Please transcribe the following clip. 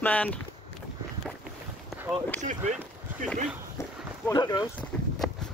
Man. Oh, excuse me. Excuse me. Boys and girls.